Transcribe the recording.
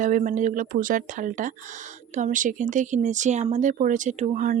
হবে, মানে যেগুলো পূজার থালটা, তো আমরা সেখান থেকে কিনেছি। আমাদের পড়েছে 200।